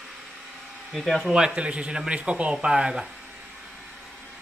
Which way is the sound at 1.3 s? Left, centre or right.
Centre.